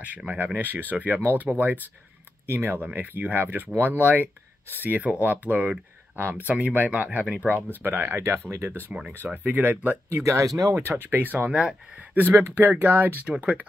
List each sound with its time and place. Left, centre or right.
0.6 s speech: right
2.4 s speech: right
2.8 s speech: right
7.4 s speech: right
9.2 s speech: right
10.0 s speech: right
10.7 s speech: right
11.0 s speech: right
12.4 s speech: right
12.8 s speech: right